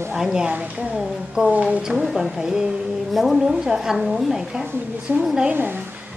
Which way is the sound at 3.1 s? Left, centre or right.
Centre.